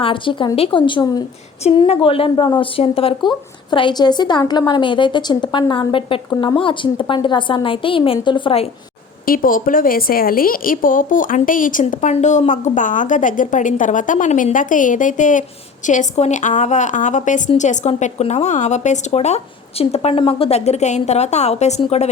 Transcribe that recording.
మార్చికండి. కొంచెం చిన్న golden brown వచ్చేంత వరకు ఫ్రై చేసి దాంట్లో మనం ఏదైతే చింతపండు నానబెట్టి పెట్టుకున్నామో ఆ చింతపండు రసాన్ని అయితే ఈ మెంతులు ఫ్రై ఈ పోపులో వేసేయాలి. ఈ పోపు అంటే ఈ చింతపండు మగ్గు బాగా దగ్గర పడిన తర్వాత మనం ఇందాక ఏదైతే చేసుకొని ఆవ పేస్ట్ని చేసుకొని పెట్టుకున్నామో ఆవ పేస్ట్ కూడా చింతపండు మగ్గు దగ్గరికి అయిన తర్వాత ఆవ పేస్ట్ని కూడా.